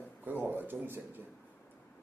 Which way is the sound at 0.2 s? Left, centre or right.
Right.